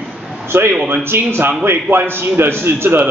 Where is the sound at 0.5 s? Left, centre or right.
Right.